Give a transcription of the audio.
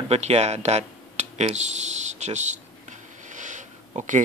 But yeah, that is just okay.